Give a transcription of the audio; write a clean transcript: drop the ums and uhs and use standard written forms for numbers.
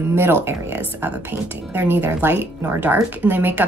Middle areas of a painting. They're neither light nor dark, and they make up